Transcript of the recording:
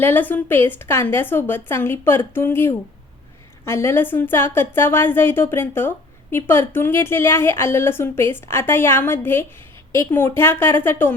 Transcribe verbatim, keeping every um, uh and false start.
आलं लसूण पेस्ट कांद्यासोबत चांगली परतून घेऊ. आलं लसूणचा कच्चा वास जाईतोपर्यंत मी परतून घेतलेले आहे आलं लसूण पेस्ट. आता यामध्ये एक मोठ्या आकाराचा टोमॅटो.